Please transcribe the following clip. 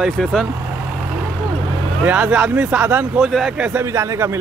Station. यहाँ से आदमी साधन खोज रहा है, कैसे भी जाने का मिले।